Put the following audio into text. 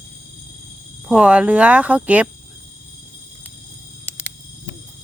พอเหลือเขาเก็บ